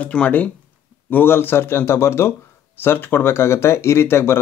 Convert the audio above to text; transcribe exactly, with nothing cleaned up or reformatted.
Search ಮಾಡಿ Google search ಅಂತ ಬರೆದು ಸರ್ಚ್ ಕೊಡಬೇಕಾಗತ್ತೆ. ಈ ರೀತಿಯಾಗಿ ಬರುತ್ತೆ.